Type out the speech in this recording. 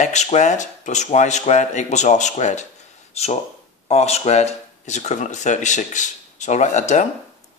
X squared plus y squared equals r squared. So r squared is equivalent to 36. So I'll write that down.